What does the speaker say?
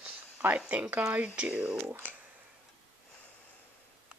I think I do.